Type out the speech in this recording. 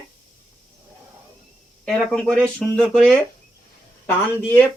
এরকম করে সুন্দর করে টান দিয়ে।